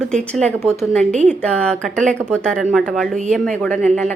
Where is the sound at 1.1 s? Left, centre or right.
Right.